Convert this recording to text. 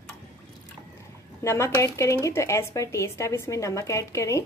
नमक ऐड करेंगे तो as per test आप इसमें नमक ऐड करें।